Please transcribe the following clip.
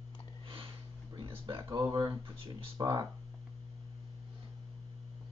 Bring this back over, put you in your spot.